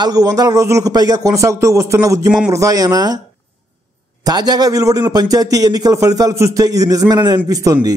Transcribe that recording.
400 రోజులకు పైగా కొనసాగుతూ వస్తున్న ఉద్యమం వృధాయేనా? తాజాగా వెలువడిన పంచాయతీ ఎన్నికల ఫలితాలు చూస్తే ఇది నిజమేనని అనిపిస్తోంది.